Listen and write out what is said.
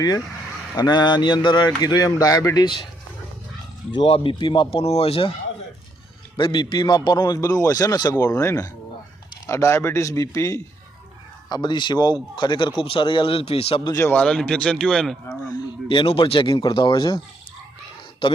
અને આની અંદર કીધું એમ ડાયાબિટીસ, જો આ બીપી માપવાનું હોય છે ભાઈ, બીપી માપવાનું બધું હોય છે ને સગવડું નહીં ને? આ ડાયાબિટીસ, બીપી, આ બધી સેવાઓ ખરેખર ખૂબ સારી આલે છે. પેશાબનું જે વાયરલ ઇન્ફેક્શન થયું હોય ને, એનું પણ ચેકિંગ કરતા હોય છે. તમે.